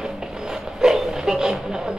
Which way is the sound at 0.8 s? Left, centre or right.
Centre.